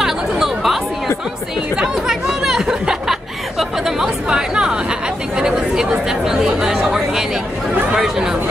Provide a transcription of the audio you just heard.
I looked a little bossy in some scenes. I was like, hold up. But for the most part, no, I think that it was definitely an organic version of